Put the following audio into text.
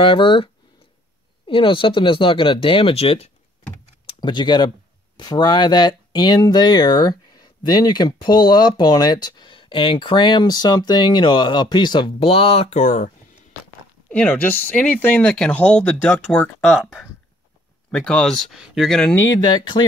You know, something that's not going to damage it, but you got to pry that in there. Then you can pull up on it and cram something, you know, a piece of block or, you know, just anything that can hold the ductwork up, because you're going to need that clearance.